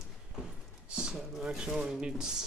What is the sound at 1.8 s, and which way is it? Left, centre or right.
Speech, centre.